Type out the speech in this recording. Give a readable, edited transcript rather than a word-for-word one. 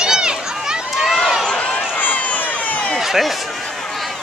What's that?